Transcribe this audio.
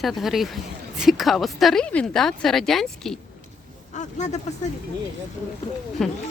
Гривень. Цікаво. Старий він, да? Це радянський? А, надо посмотреть.